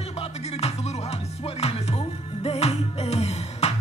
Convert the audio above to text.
About to get it just a little hot and sweaty in this. Ooh, baby.